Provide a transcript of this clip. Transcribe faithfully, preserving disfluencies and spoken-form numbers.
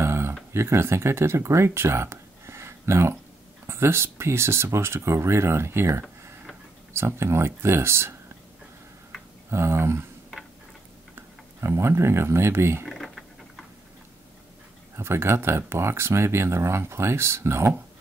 Uh, you're gonna think I did a great job. Now, this piece is supposed to go right on here. Something like this. Um, I'm wondering if maybe, have I got that box maybe in the wrong place? No.